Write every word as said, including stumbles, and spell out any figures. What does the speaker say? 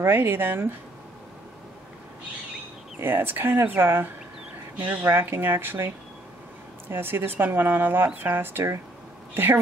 Alrighty then. Yeah, it's kind of uh, nerve-wracking actually. Yeah, see, this one went on a lot faster. There.